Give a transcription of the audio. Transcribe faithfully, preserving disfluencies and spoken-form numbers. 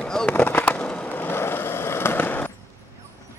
Oh.